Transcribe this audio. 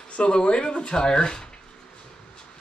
So the weight of the tire.